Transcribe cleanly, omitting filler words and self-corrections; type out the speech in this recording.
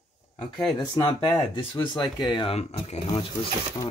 Okay, that's not bad. This was like a, okay, how much was this?